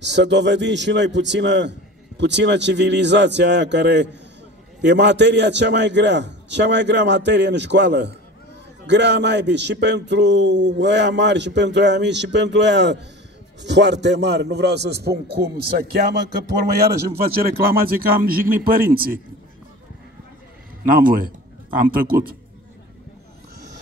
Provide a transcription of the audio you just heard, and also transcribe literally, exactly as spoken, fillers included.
Să dovedim și noi puțină, puțină civilizație aia care e materia cea mai grea, cea mai grea materie în școală. Grea naibii și pentru ăia mari, și pentru ăia mici, și pentru ăia foarte mari. Nu vreau să spun cum se cheamă, că pe urmă iarăși îmi face reclamații că am jignit părinții. N-am voie. Am tăcut.